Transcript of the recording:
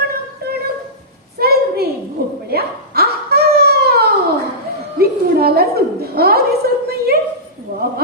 टणक टणक. चल रे भोपळ्या. आहा, मी कुणाला सुद्धा दिसत नाहीये. वा.